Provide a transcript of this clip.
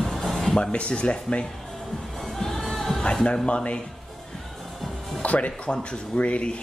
My missus left me. I had no money. The credit crunch was really